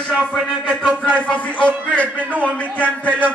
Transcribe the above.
Off when you get up, life of the upgrade. Me know me can tell you.